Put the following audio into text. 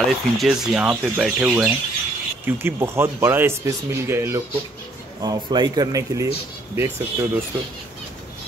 सारे फिंचेस यहाँ पे बैठे हुए हैं क्योंकि बहुत बड़ा स्पेस मिल गया इन लोग को फ्लाई करने के लिए। देख सकते हो दोस्तों।